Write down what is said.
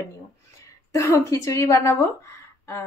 নিও। তো খিচুড়ি বানাবো।